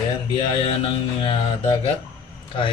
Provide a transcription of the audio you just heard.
Ayan, biyaya ng dagat. Kahit